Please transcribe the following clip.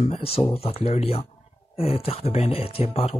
السلطات العليا تأخذ بعين الاعتبار.